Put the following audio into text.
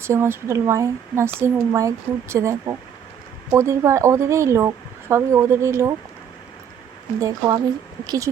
Hospital মায়ে, nursing home মায়ে ঘুরছে দেখো। ওদেরই লোক, সবই ওদেরই লোক। দেখো আমি কিছু।